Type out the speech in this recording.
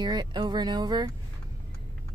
Hear it over and over.